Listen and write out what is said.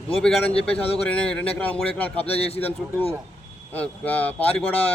దోపిగాడని చెప్పేసి అదొక 2 ఎకరాలు 3 ఎకరాలు కబ్జా చేసి దాని చుట్టూ పారి కూడా.